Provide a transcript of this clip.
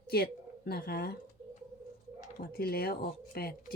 7 นะคะ งวดที่แล้วออก